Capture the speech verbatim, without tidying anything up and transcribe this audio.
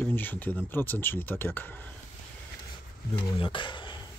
dziewięćdziesiąt jeden procent, czyli tak jak było, jak